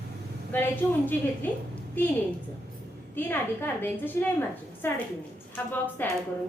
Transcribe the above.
गळ्याची उंची घेतली 3 इंच, 3 अधिक अर्धा इंच शिलाई मार्जिन 3.5 इंच. हा बॉक्स तयार करून.